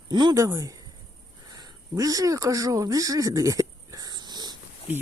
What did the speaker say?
Ну, давай. Біжи, кажу, біжи.